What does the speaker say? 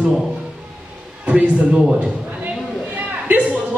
Long. Praise the Lord. This was